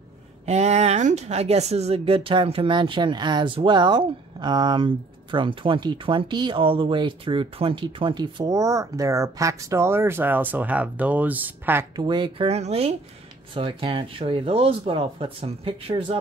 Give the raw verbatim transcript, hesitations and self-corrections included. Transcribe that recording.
And I guess this is a good time to mention as well, um, from twenty twenty all the way through twenty twenty-four, there are PAX dollars. I also have those packed away currently, so I can't show you those, but I'll put some pictures up.